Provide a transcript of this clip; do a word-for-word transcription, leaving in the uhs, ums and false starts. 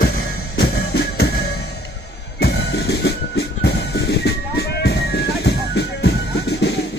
(no speech)